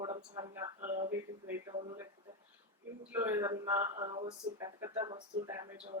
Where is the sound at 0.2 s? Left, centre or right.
Centre.